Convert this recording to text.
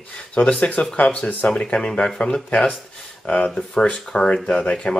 So the Six of Cups is somebody coming back from the past. The first card that came